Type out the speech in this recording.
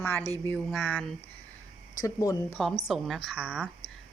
มารีวิวงาน ชุดบนพร้อมส่งนะคะ